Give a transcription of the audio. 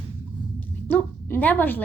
Ну, неважливо.